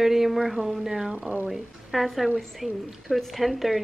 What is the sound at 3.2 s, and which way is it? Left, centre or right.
Speech, centre.